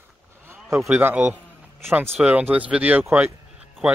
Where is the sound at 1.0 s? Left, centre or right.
Right.